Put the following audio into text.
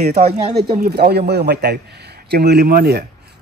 ថយឆ្ងាយវិញខ្ញុំយកវីដេអូយកមើលមិនទៅចាំមើលលីមកនេះ។